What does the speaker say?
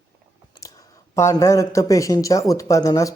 पांढऱ्या रक्तपेशींच्या उत्पादनास.